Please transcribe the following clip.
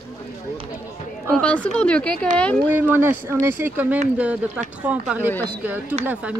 On parle souvent du hockey quand même. Oui, mais on essaie quand même de ne pas trop en parler parce que toute la famille.